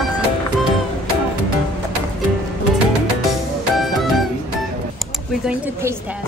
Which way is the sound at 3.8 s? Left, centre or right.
Centre.